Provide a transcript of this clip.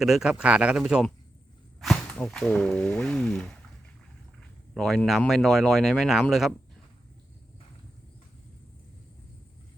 กระดึกครับขาดนะครับท่านผู้ชม โอ้โห ลอยน้ำไม่ลอยลอยในแม่น้ำเลยครับ